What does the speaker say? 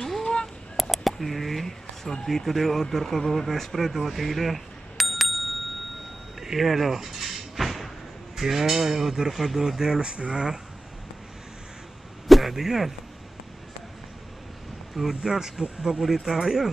Okay, so dito na yung order ko mga best friend, dumating na. Yan o. Yan, order ko noodles, diba? Dami yan. Noodles, mukbang ulit tayo.